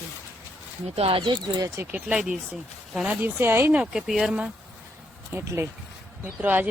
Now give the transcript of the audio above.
મેં તો આજે જ જોયા છે, કેટલાય દિવસે, ઘણા દિવસે આવી ને કે પિયરમાં, એટલે મિત્રો આજે.